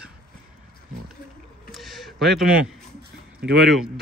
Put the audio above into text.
Вот. Поэтому говорю,